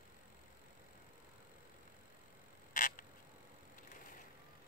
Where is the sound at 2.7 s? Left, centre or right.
Left.